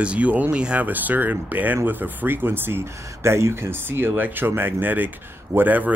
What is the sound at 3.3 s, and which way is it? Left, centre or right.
Speech, right.